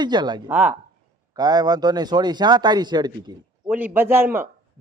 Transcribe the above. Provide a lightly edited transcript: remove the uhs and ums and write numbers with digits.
ગયા લાગે. હા. કાંઈ વાંધો નહીં, સોડી શ્યાં તારી શેડતી હતી? ઓલી બજારમાં.